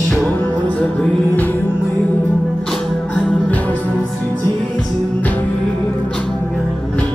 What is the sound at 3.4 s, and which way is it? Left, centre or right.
Music, centre.